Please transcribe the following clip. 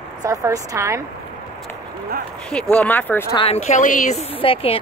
It's our first time. Well, my first time. Kelly's second.